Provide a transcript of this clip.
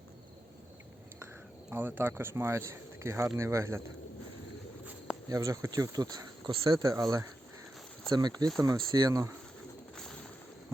Але також мають такий гарний вигляд. Я вже хотів тут косити, але цими квітами всіяно.